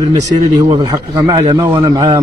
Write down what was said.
المسيري اللي هو في الحقيقة معلمه، وأنا مع.